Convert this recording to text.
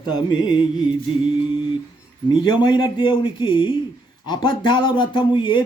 వ్రతమే ఇది. నిజమైన దేవునికి అబద్ధాల వ్రతము ఏ